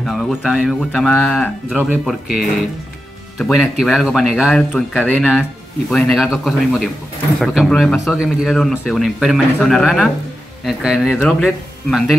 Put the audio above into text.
No, a mí me gusta más Droplet porque te pueden activar algo para negar, tú encadenas y puedes negar dos cosas al mismo tiempo. Por ejemplo, me pasó que me tiraron, no sé, una Impermanence a una rana, encadené Droplet, mandé.